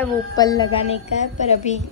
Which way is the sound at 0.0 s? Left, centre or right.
Centre.